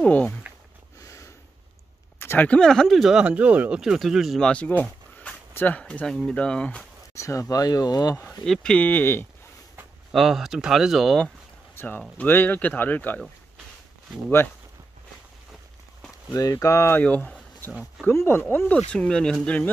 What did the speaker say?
잘 크면 한 줄 줘요, 한 줄. 억지로 두 줄 주지 마시고. 자, 이상입니다. 자, 봐요. 잎이 좀 다르죠. 자, 왜 이렇게 다를까요? 왜일까요? 자, 근본 온도 측면이 흔들면.